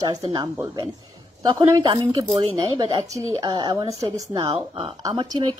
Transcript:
স্টার্সদের নাম বলবেন। তখন আমি তামিমকে বলি নাই, but actually I want say this now, আমার টিমে।